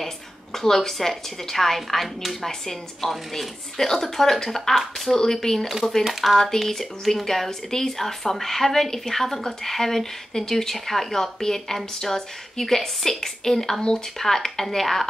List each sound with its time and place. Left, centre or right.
0.0 s a woman's voice: centre